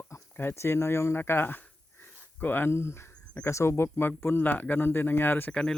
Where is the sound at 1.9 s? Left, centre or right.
Left.